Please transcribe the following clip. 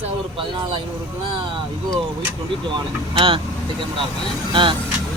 ஒரு 14,500க்குன்னா Vivo Y22 வாங்கினேன். இந்த கேமரா இருக்கும்.